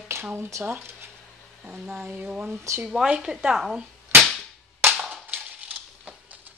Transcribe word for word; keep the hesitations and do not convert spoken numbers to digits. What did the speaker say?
Counter, and now you want to wipe it down.